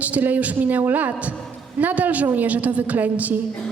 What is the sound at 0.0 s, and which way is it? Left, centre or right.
A man's voice, right.